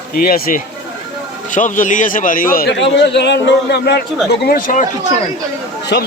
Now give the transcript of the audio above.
ঠিক আছে, সব জ্বলি গেছে বাড়ি ঘর। টাকা পয়সা যারা আমরা ডকুমেন্ট ছাড়া কিচ্ছু নাই। সব।